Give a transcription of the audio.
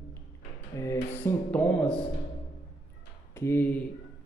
Sintomas que